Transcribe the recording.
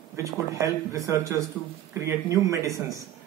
which could help researchers to create new medicines.